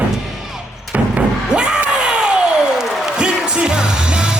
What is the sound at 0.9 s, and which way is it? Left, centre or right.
Slam, right.